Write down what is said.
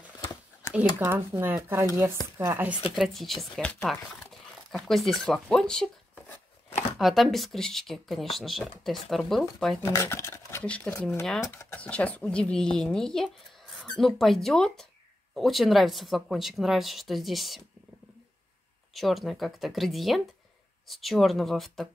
Элегантное, королевское, аристократическое. Так, какой здесь флакончик? А там без крышечки, конечно же, тестер был, поэтому крышка для меня сейчас удивление. Ну, пойдет. Очень нравится флакончик. Нравится, что здесь черный как-то градиент с черного в